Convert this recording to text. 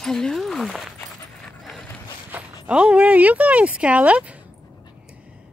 Hello. Oh, where are you going, Scallop?